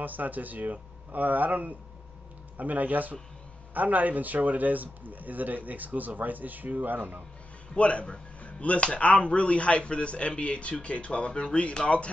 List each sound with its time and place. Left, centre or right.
0.0 s a man's voice: right
7.7 s speech: left